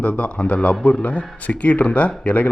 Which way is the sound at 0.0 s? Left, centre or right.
Left.